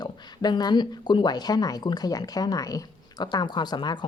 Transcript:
ดังนั้นคุณไหวแค่ไหนคุณขยันแค่ไหน ก็ตามความสามารถของ